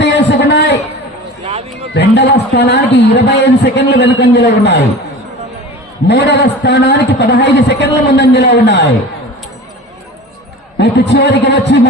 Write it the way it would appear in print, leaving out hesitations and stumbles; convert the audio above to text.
చేసుకున్నాయి. రెండవ స్థానానికి 25 సెకండ్లు వెనుకంజలో ఉన్నాయి. మూడవ స్థానానికి 15 సెకండ్ల ముందంజలో ఉన్నాయి. ఇటు చివరికి వచ్చి.